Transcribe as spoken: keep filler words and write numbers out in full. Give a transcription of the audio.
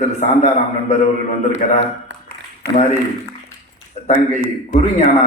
திரு சாந்தாராம் நண்பர் அவர்கள் வந்திருக்கிறார். அது மாதிரி தங்கை குருஞானா.